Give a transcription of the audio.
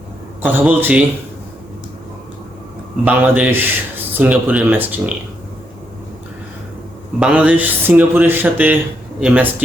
কথা বলছি বাংলাদেশ সিঙ্গাপুরের ম্যাচটি নিয়ে। বাংলাদেশ সিঙ্গাপুরের সাথে এই ম্যাচটি।